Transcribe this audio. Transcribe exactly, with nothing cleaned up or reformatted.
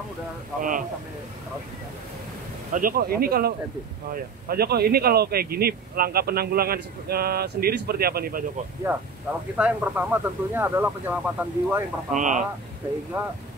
Udah delapan puluh sampai seratus. Pak Joko, ini kalau oh ya. Pak Joko, ini kalau kayak gini langkah penanggulangan sendiri seperti apa nih Pak Joko? Ya, kalau kita yang pertama tentunya adalah penyelamatan jiwa yang pertama, hmm. sehingga